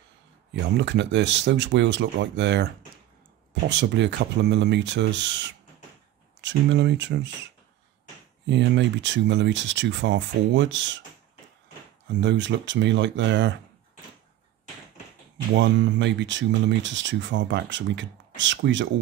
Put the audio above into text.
Yeah, I'm looking at this. Those wheels look like they're possibly a couple of millimeters, 2 millimeters. Yeah, maybe 2 millimeters too far forwards. And those look to me like they're 1, maybe 2 millimeters too far back. So we could squeeze it all.